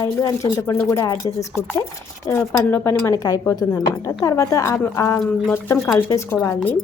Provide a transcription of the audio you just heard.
And చింతపండు కూడా add చేసేసుకుంటే పనిలో పని మనకి అయిపోతుంది అనమాట. తర్వాత మొత్తం కలిపేసుకోవాలి.